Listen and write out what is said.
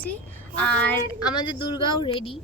আর আমাদের দুর্গাও রেডি।